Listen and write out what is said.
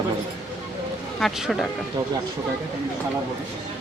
800 টাকা। এটা হবে 800 টাকা, এটা কালার হবে।